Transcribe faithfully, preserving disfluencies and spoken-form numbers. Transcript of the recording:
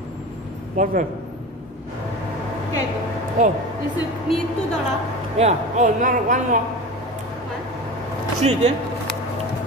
Water. Okay. Oh. This is need two dollar. Yeah. Oh, now one more. One. Sweet, eh?